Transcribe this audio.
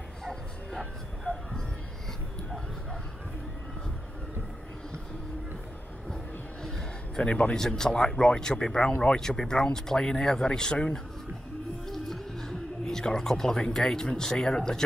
If anybody's into like Roy Chubby Brown, Roy Chubby Brown's playing here very soon. He's got a couple of engagements here at the